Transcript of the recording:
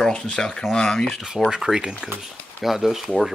Charleston, South Carolina. I'm used to floors creaking because, God, those floors